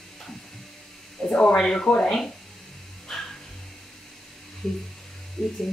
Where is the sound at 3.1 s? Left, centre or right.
Centre.